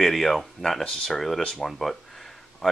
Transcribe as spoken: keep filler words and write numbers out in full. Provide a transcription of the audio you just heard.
Video, not necessarily this one, but I